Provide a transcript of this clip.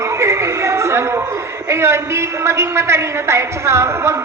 So, ayun, maging matalino tayo, tsaka wag.